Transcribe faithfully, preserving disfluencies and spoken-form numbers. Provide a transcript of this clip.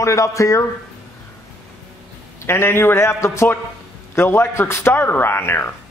It up here, and then you would have to put the electric starter on there.